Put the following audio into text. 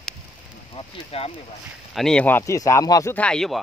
หอบที่สามนี่บ่ อันนี้หอบที่สาม หอบสุดท้ายอยู่บ่